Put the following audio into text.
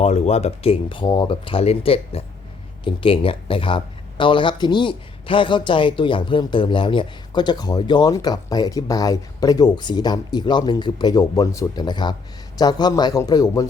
หรือว่าแบบเก่งพอแบบ talented เนี่ย เก่งๆเนี่ยนะครับ เอาละครับทีนี้ถ้าเข้าใจตัวอย่างเพิ่มเติมแล้วเนี่ยก็จะขอย้อนกลับไปอธิบายประโยคสีดำอีกรอบหนึ่งคือประโยคบนสุดนะครับ จากความหมายของประโยคบน